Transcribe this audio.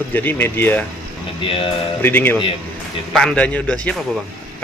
Jadi media breeding ya, Bang? Iya, media breeding. Tandanya udah siap apa, Bang?